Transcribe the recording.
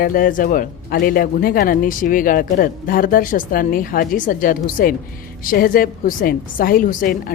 कार्यालयाजवळ आलेल्या गुन्हेगारांनी शिवीगाळ करत धारदार शस्त्रांनी हाजी सज्जाद हुसेन, शहजेब हुसेन, साहिल हुसेन.